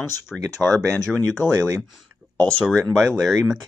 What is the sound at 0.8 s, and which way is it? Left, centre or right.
Speech, right.